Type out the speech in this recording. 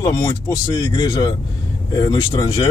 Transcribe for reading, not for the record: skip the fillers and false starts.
Muito, por ser igreja no estrangeiro.